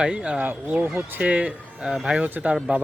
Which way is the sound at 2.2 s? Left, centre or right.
Right.